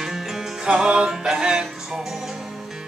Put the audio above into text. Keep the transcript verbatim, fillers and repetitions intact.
Then called back home.